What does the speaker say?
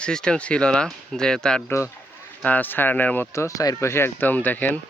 System ছিল না যে তার ছাড়ানোর মতো। চারপাশে একদম দেখেন।